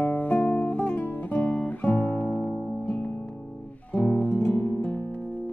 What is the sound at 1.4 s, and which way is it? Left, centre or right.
Guitar, left.